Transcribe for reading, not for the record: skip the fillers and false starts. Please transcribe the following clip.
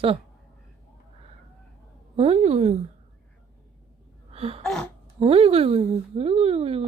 어이구, 어이구, 어이구, 어이구, 어이구.